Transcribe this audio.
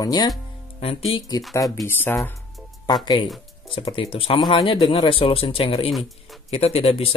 Nanti kita bisa pakai seperti itu. Sama halnya dengan resolution changer ini, kita tidak bisa.